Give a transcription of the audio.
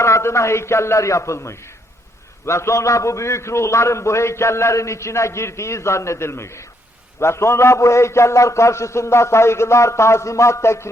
Adına heykeller yapılmış. Ve sonra bu büyük ruhların bu heykellerin içine girdiği zannedilmiş. Ve sonra bu heykeller karşısında saygılar, tazimat,